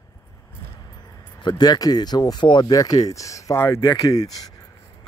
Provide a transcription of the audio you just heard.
For decades, over 4 decades, 5 decades.